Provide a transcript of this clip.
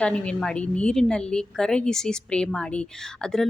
ನೀವೇನು ಮಾಡಿ, ನೀರಿನಲ್ಲಿ ಕರಗಿಸಿ ಸ್ಪ್ರೇ ಮಾಡಿ. ಅದರಲ್ಲೂ.